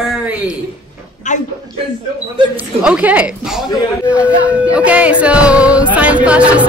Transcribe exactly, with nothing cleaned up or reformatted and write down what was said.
Hurry. I Okay. Okay, so science class just